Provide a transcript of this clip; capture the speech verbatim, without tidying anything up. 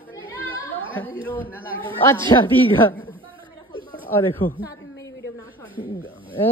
अच्छा ठीक है, आ देखो।